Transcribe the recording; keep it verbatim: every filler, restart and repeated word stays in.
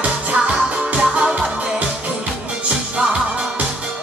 찾아왔네 김치방.